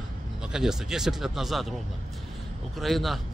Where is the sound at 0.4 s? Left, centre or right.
Centre.